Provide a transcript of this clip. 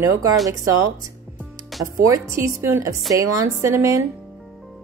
No garlic salt, a 1/4 teaspoon of Ceylon cinnamon,